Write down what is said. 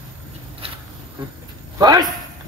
Bos.